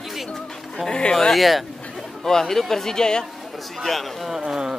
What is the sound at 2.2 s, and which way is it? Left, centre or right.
Speech, centre.